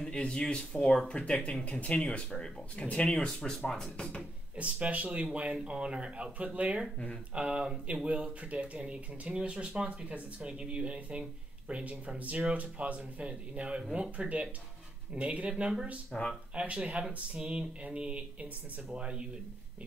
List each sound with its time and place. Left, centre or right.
0.3 s speech: left
1.1 s speech: left
4.6 s speech: right
16.1 s speech: left
16.5 s speech: right